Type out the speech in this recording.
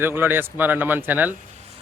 இது உங்களுடைய எஸ்குமார் அண்டமான் சேனல்.